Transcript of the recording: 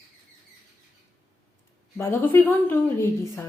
বাঁধাকপির ঘন্ট রেডি।